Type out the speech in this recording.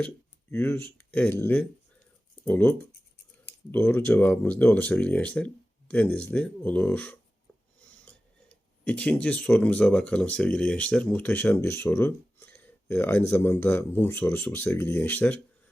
150 olup doğru cevabımız ne olur sevgili gençler? Denizli olur. İkinci sorumuza bakalım sevgili gençler. Muhteşem bir soru. Aynı zamanda mum sorusu bu sevgili gençler.